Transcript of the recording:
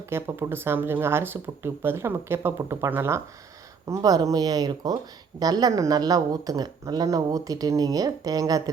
கேப்பை புட்டு சமைச்சுங்க. அரிசி புட்டு பதில் நம்ம கேப்பை புட்டு பண்ணலாம். ரொம்ப அருமையாக இருக்கும். நல்லெண்ணெய் நல்லா ஊற்றுங்க. நல்லெண்ணெய் ஊற்றிட்டு நீங்கள் தேங்காய்.